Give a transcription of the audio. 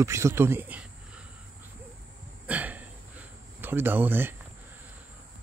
빗었더니 털이 나오네.